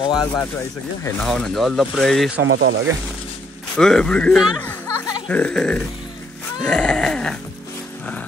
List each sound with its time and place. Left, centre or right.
0.2 s speech: centre
2.4 s speech: right
3.7 s speech: centre